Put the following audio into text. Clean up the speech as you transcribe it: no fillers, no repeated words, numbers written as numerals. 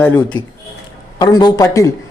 मिळाली होती. अरुणभाऊ पाटील.